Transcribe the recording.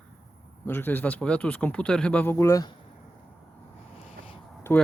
Może ktoś z was powie, tu jest komputer chyba w ogóle. Tu.